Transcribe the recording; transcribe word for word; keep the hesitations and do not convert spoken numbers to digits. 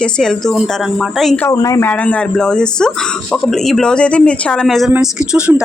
చేసి వెళ్తూ ఉంటారనమాట. ఇంకా ఉన్నాయి మేడం గారి బ్లౌజెస్. ఒక ఈ బ్లౌజ్ అయితే మీరు చాలా మెజర్మెంట్స్కి చూసుంటారు.